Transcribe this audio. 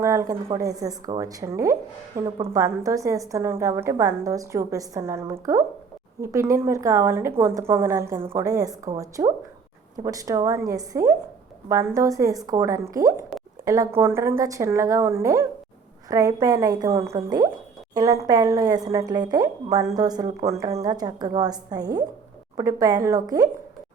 పొంగనాల కింద కూడా వేసేసుకోవచ్చండి. నేను ఇప్పుడు బందోస వేస్తున్నాను కాబట్టి బందోస చూపిస్తున్నాను మీకు. ఈ పిండిని మీరు కావాలంటే గుంత పొంగనాల కింద కూడా వేసుకోవచ్చు. ఇప్పుడు స్టవ్ ఆన్ చేసి బందోస వేసుకోవడానికి ఇలా గుండ్రంగా చిన్నగా ఉండే ఫ్రై ప్యాన్ అయితే ఉంటుంది. ఇలాంటి ప్యాన్లో వేసినట్లయితే బందోసలు గుండ్రంగా చక్కగా వస్తాయి. ఇప్పుడు ప్యాన్లోకి